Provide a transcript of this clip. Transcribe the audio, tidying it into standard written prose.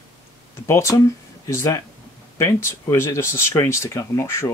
The bottom, is that bent or is it just the screen sticking up? I'm not sure.